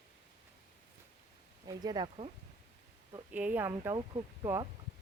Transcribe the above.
এই যে দেখো, তো এই আমটাও খুব টক।